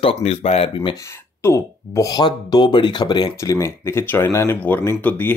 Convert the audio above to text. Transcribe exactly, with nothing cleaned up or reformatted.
Stock news bye R B में। तो बहुत दो बड़ी खबरें एक्चुअली में। देखिए, चाइना ने वार्निंग तो दी।